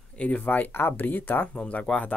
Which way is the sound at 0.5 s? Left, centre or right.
Left.